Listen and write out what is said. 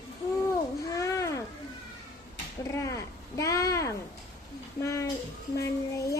ฮูกฮาก กระด้าง มันระย